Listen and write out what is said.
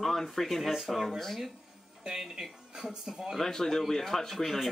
On freaking headphones. Then it cuts the volume. Eventually there will be a touch screen on your